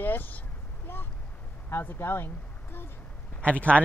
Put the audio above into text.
Fish? Yeah. How's it going? Good. Have you caught